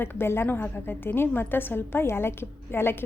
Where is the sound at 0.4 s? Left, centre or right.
Left.